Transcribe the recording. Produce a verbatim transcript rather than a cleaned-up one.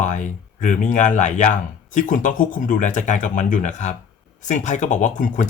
หรือมีงานหลายอย่างที่คุณต้องควบคุมดูแลจัดการกับมันอยู่นะครับ ซึ่งไพ่ก็บอกว่าคุณควร